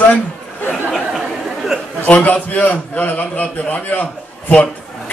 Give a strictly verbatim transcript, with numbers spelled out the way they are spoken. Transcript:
Sein. Und als wir, ja, Herr Landrat, wir waren ja vor